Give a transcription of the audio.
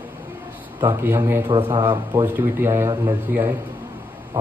ताकि हमें थोड़ा सा पॉजिटिविटी आए और एनर्जी आए।